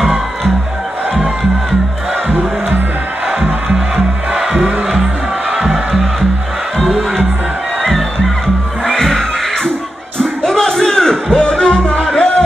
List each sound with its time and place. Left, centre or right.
8.8 s music: centre
10.4 s music: centre